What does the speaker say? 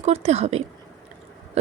করতে হবে।